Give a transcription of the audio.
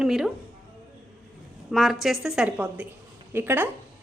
మీరు మార్క్ చేస్తే సరిపోద్ది. ఇక్కడ.